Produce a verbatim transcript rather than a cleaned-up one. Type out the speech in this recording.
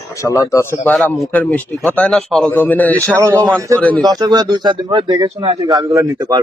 মাশাআল্লাহ, দর্শক ভাইরা মুখের মিষ্টি কথায় না, সরজমিনে এসে প্রমাণ করে নিবে। দর্শক ভাই দুই চার দিন পরে দেখে শুনে আসি গাভিগুলো নিতে পারবে।